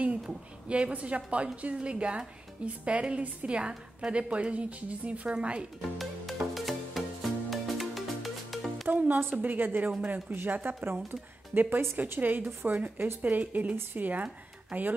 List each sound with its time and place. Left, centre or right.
0.3 s a woman's voice: right
5.8 s music: centre
8.8 s music: right
9.3 s a woman's voice: right
12.2 s a woman's voice: right